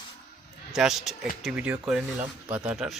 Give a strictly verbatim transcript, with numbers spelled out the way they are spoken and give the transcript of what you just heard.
Just একটি video করে নিলাম পাতাটার।